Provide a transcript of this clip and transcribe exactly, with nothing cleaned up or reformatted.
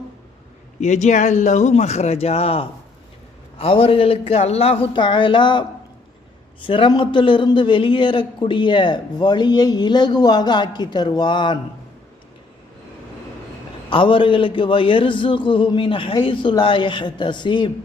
யஜ்அல் லஹு மஹ்ரஜா, அவர்களுக்கு அல்லாஹு தஆலா சிரமத்திலிருந்து வெளியேறக்கூடிய வழியை இலகுவாக ஆக்கி தருவான். அவர்களுக்கு வ யர்சுகுஹு மின் ஹைசு லா யஹ்தஸிப்.